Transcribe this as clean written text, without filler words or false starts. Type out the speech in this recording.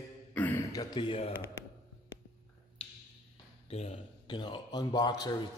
Got the gonna unbox everything.